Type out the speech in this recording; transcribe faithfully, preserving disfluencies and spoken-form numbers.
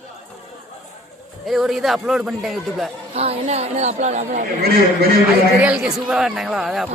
சரி, ஒரு இதை அப்லோட் பண்ணிட்டேன் யூடியூப்ல. ஆ, என்ன என்ன அப்லோட் அப்லோட்? அது பெரிய ஆளுக்கு சூப்பராக இருந்தாங்களா, அதான்.